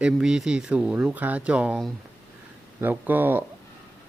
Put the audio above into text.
MV40 ลูกค้าจอง แล้วก็